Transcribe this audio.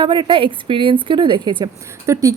আবার এটা এক্সপিরিয়েন্স করে দেখেছে। তো।